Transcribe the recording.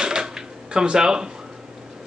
Comes out.